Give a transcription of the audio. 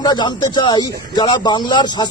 আমরা জানতে চাই, যারা বাংলার স্বাস্থ্য